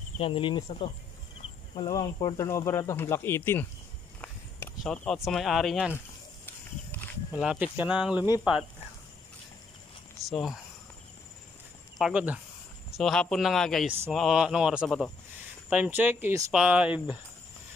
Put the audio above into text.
Yan, nilinis na to. Malawang for turnover na to, Block 18. Shout out sa may-ari niyan. Malapit ka nang lumipat. So, pagod. So, hapon na nga guys. Mga anong oras na ba to? Time check is 5.